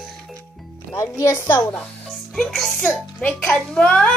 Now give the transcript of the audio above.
날 위해 싸우라. 스핑크스 메카니멀.